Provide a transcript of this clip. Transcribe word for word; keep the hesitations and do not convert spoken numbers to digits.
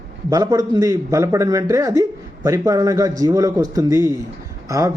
బలపడుతుంది. బలపడిన వెంటనే అది పరిపాలనగా జీవోలోకి వస్తుంది. ఆ.